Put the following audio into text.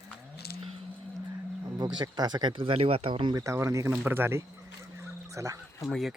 बघू शकता, असं काहीतरी झाले वातावरण बितावरण एक नंबर झाले. चला मग एक.